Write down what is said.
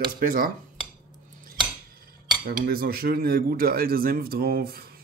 Das besser. Da kommt jetzt noch schön der gute alte Senf drauf.